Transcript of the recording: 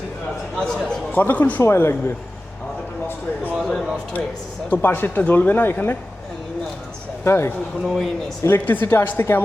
কতক্ষণ সময় লাগবে? নষ্ট হয়ে গেছে স্যার। তো পাশেরটা জ্বলবে না এখানে? না স্যার। তাই? কোনো ওই নেই স্যার। ইলেকট্রিসিটি আসতে কেমন?